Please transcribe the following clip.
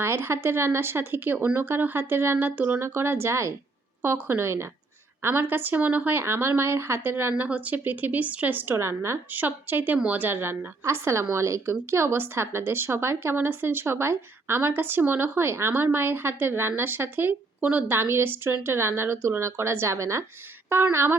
মায়ের হাতের রান্নার সাথে কি অন্য কারো হাতের রান্নার তুলনা করা যায়? কখনোই না। আমার কাছে মনে হয় আমার মায়ের হাতের রান্না হচ্ছে পৃথিবীর শ্রেষ্ঠ রান্না, সবচাইতে মজার রান্না। আসসালামু আলাইকুম, কি অবস্থা আপনাদের সবার? কেমন আছেন সবাই? আমার কাছে মনে হয় আমার মায়ের হাতের রান্নার সাথে কোনো দামি রেস্টুরেন্টের রান্নারও তুলনা করা যাবে না, কারণ আমার